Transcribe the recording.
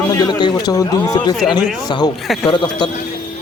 गेल्या काही वर्षापासून ती ड्रेस आणि साहो करत असतात.